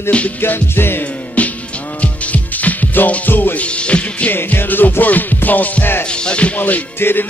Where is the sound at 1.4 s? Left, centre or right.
Left.